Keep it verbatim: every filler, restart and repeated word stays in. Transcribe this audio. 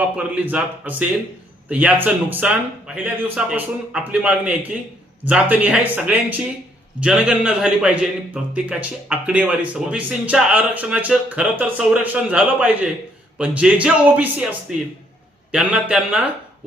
वापरली जात असेल तर याचं नुकसान पहिल्या दिवसापासून आपली मागणी आहे की जातनिहाय सगळ्यांची जनगणना झाली पाहिजे आणि प्रत्येकाची आकडेवारी. ओबीसींच्या आरक्षणाचे खरं तर संरक्षण झालं पाहिजे, पण जे जे ओबीसी असतील त्यांना त्यांना.